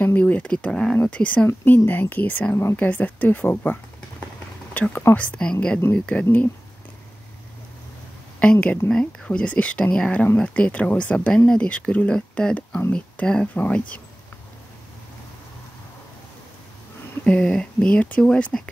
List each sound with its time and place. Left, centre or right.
0.0 s speech: centre
1.5 s speech: left
8.4 s speech: centre
17.2 s speech: centre